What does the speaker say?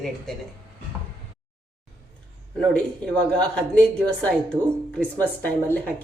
ಇಡ್ತೇನೆ. ನೋಡಿ, ಇವಾಗ 15 ದಿವಸ ಆಯಿತು ಕ್ರಿಸ್ಮಸ್ ಟೈಮಲ್ಲಿ ಹಾಕಿ.